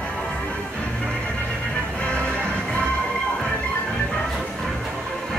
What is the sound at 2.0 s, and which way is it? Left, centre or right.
Music, left.